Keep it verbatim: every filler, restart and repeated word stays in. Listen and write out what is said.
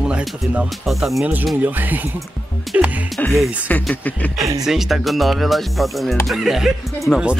Na reta final, falta menos de um milhão. E é isso. Se a gente tá com nove, é lógico que falta menos. É. Não, falta.